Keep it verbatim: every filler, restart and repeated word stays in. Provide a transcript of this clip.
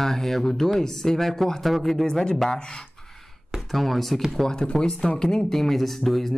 Carrego dois, ele vai cortar com aquele dois lá de baixo. Então, ó, isso aqui corta com isso, então aqui nem tem mais esse dois, né?